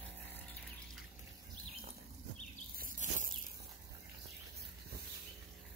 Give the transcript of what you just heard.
(no speech)